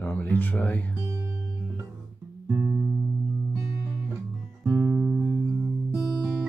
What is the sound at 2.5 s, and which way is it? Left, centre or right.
Music, right.